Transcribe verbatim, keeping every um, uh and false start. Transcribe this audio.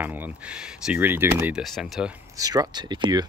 Panel, and so you really do need the center strut if you're